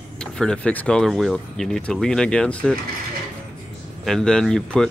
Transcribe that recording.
For the fixed color wheel, you need to lean against it, and then you put